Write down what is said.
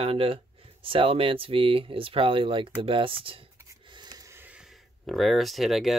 Salamence V is probably like the best, the rarest hit, I guess.